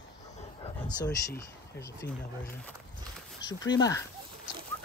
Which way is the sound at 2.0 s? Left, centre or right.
Left.